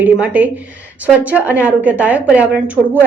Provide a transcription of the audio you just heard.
પેઢી માટે સ્વચ્છ અને આરોગ્યદાયક પર્યાવરણ છોડવું.